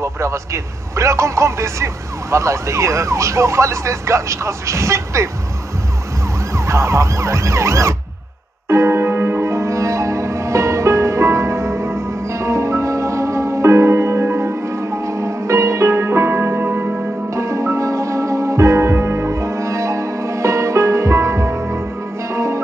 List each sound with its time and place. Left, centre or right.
0.0 s speech: right
6.5 s police car: right
8.6 s music: right
17.3 s music: right